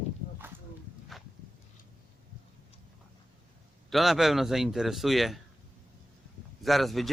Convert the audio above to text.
To na pewno zainteresuje. Zaraz wyjdziemy.